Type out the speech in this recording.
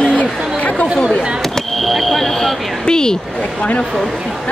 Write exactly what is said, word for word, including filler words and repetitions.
Cacophobia. Equinophobia. B. Equinophobia.